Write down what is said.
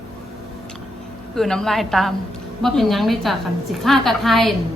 คือน้ำลายตาม บ่เป็นหยังเลยจ้ะคันสิค่ากระไทย